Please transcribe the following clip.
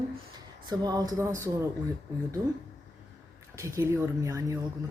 Sabah 6'dan sonra uyudum. Kekeliyorum yani yorgunluk.